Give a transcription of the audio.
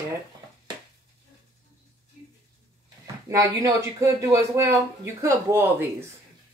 Now, you know what you could do as well? You could boil these.